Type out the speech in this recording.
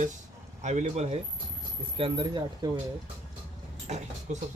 Available है, इसके अंदर ही अटके हुए हैं। इसको सबसे।